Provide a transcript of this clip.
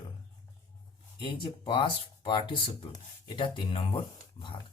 এই যে past participle, এটা 3 নম্বর ভাগ।